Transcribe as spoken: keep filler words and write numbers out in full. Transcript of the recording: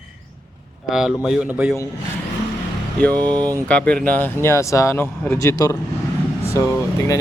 Uh, lumayo na ba yung yung cover na niya sa ano, radiator. So tingnan.